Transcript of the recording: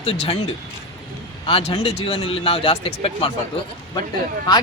ಝಂಡ್, ಆ ಝಂಡ್ ಜೀವನದಲ್ಲಿ ನಾವು ಜಾಸ್ತಿ ಎಕ್ಸ್ಪೆಕ್ಟ್ ಮಾಡಬಾರ್ದು, ಬಟ್ ಹಾಗೆ.